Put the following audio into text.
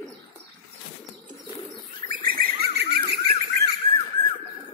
(no speech)